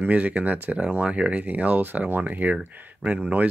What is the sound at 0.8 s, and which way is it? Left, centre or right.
Speech, right.